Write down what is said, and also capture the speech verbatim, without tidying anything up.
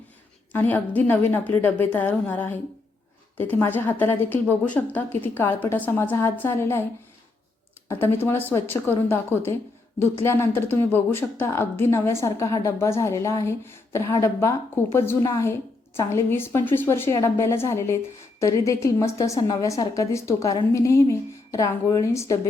आणि अगदी नवीन आपले डबे तयार होणार आहे. तेथे माझ्या हाताला देखील बघू शकता किती काळपट असा माझा हात झालेला आहे. आता मी तुम्हाला स्वच्छ करून दाखवते. धुतल्यानंतर तुम्ही बघू शकता अगदी नव्यासारखा हा डब्बा झालेला आहे. तर हा डब्बा खूपच जुना आहे, चांगले वीस पंचवीस वर्ष या डब्याला झालेले आहेत, तरी देखील मस्त असा नव्यासारखा दिसतो, कारण मी नेहमी रांगोळीच डबे.